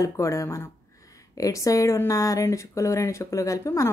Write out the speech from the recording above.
కలుపుకోవడమే. మనం ఎటు సైడ్ ఉన్న రెండు చుక్కలు రెండు చుక్కలు కలిపి మనం.